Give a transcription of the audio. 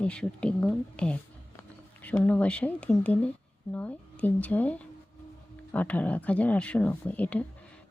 63 গুণ 1, শূন্য বসাই, 3 3 9, 3 6 18, 1890। এটা।